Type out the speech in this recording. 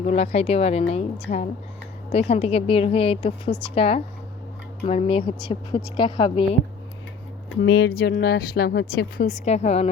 এগুলা খাইতে পারে নাই ঝাল। তো এখান থেকে বের হয়ে এই তো ফুচকা, আমার মেয়ে হচ্ছে ফুচকা খাবে, মেয়ের জন্য আসলাম হচ্ছে ফুচকা খাওয়ানোর।